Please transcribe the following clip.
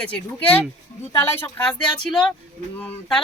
ঢুকে দুতলায় সব কাজ দেওয়া ছিল, তারা।